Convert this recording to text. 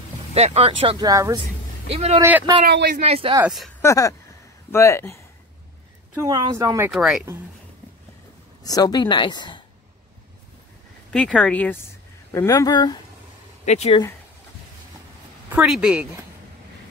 that aren't truck drivers, even though they're not always nice to us. But two wrongs don't make a right. So be nice. Be courteous. Remember that you're pretty big.